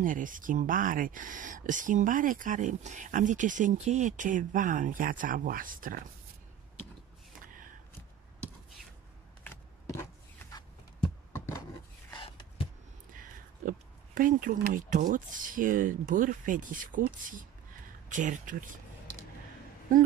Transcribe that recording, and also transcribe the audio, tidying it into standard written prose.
Schimbare, schimbare care, am zice, se încheie ceva în viața voastră. Pentru noi toți, bârfe, discuții, certuri. În